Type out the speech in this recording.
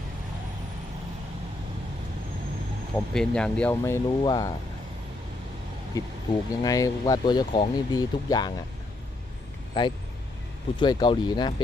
Complain อย่างเดียวไม่รู้ว่า ผิดถูกยังไงว่าตัวเจ้าของนี่ดีทุกอย่างอ่ะ ไกด์ ผู้ช่วยเกาหลีนะ